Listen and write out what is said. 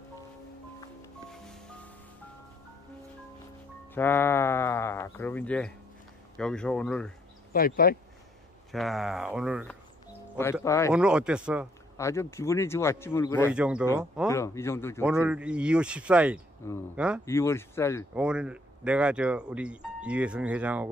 자, 그럼 이제 여기서 오늘 빠이빠이. 자, 오늘 빠이빠이. 오늘 어땠어? 아주 기분이 좋았지 뭘 그래. 뭐 이 정도? 어? 그럼 이 정도 좋지. 오늘 2월 14일. 어? 2월 14일. 오늘 내가 저 우리 이회성 회장하고.